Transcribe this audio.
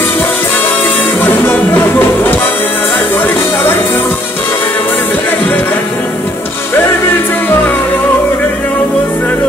Maybe tomorrow they almost.